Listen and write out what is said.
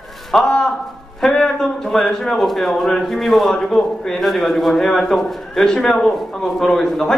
아, 해외 활동 정말 열심히 하고 올게요. 오늘 힘입어가지고 그 에너지 가지고 해외 활동 열심히 하고 한국 돌아오겠습니다.